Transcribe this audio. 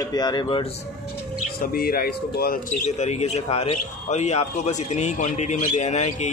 प्यारे बर्ड्स सभी राइस को बहुत अच्छे से तरीके से खा रहे हैं और ये आपको बस इतनी ही क्वांटिटी में देना है कि।